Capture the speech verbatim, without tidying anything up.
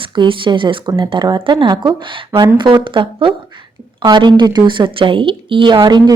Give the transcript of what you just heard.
Squeeze చేసేసుకున్న తర్వాత నాకు one fourth cup orange juice వచ్చాయి. ఈ ఆరెంజ్.